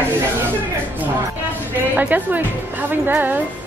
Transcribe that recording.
I guess we're having this.